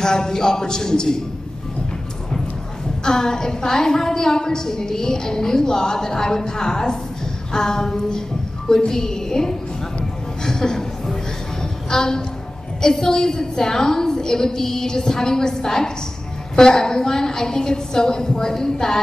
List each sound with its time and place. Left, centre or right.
0.0 s a woman's voice: left
3.0 s a woman's voice: left
10.4 s a sound: left
12.8 s a woman's voice: left